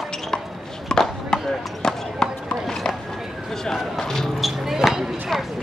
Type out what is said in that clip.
Push up.